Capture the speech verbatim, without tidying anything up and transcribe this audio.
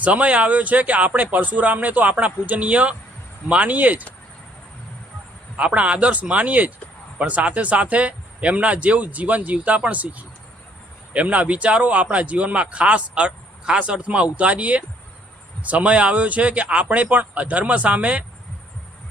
સમય આવ્યો છે કે આપણે પરશુરામને તો આપણા પૂજનીય માનીએ જ, આપણા આદર્શ માનીએ જ, પણ સાથે સાથે એમના જેવું જીવન જીવતા પણ શીખીએ. એમના વિચારો આપણા જીવનમાં ખાસ ખાસ અર્થમાં ઉતારીએ. સમય આવ્યો છે કે આપણે પણ અધર્મ સામે.